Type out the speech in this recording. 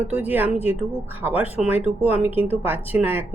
তো যে আমি যেটুকু খাবার সময়টুকু আমি কিন্তু পাচ্ছি না এখন।